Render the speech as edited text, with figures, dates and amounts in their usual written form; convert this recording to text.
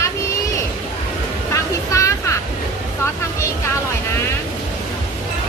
พี่ ปังพิซซ่าค่ะ ซอสทำเองจะอร่อยนะ